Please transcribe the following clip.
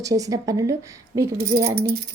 చేసిన పనులు మీకు విజయాన్ని.